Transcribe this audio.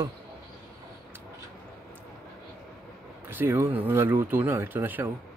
Kasi oh, naluto na. Ito na siya oh.